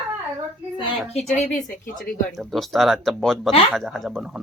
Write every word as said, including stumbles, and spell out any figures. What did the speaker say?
ખીચડી બી છે, ખીચડી ગળી. તો દોસ્તાર, આજ તો બહુ જ બધા હાજા હાજા બનો.